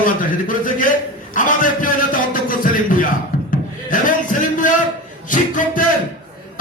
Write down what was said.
সেটি করেছে কে? আমাদের প্রিয় নেতা অধ্যক্ষ সেলিম ভুইয়া। এবং সেলিম ভুইয়া শিক্ষকদের।